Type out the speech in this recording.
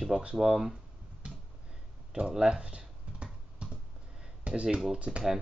Box1 dot left is equal to 10.